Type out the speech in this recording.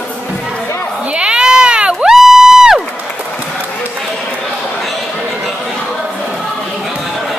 Yeah! Woo!